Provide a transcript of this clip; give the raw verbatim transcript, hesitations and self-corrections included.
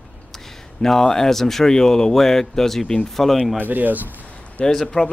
Now, as I'm sure you're all aware, those who've been following my videos, there is a problem.